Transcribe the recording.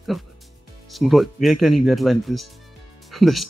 See, where can you get like this? This.